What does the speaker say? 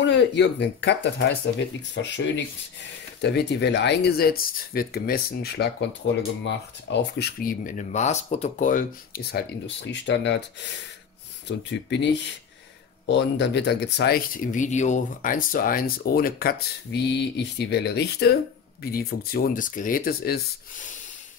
Irgendeinen Cut, das heißt, da wird nichts verschönigt. Da wird die Welle eingesetzt, wird gemessen, Schlagkontrolle gemacht, aufgeschrieben in einem Maßprotokoll, ist halt Industriestandard, so ein Typ bin ich. Und dann wird dann gezeigt im Video 1:1 ohne Cut, wie ich die Welle richte, wie die Funktion des Gerätes ist.